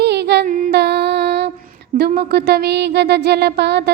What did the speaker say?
ಶ್ರೀಗಂಧ. ಧುಮುಕುತ ವೇಗದ ಜಲಪಾತ.